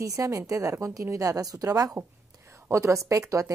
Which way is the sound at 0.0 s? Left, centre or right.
Right.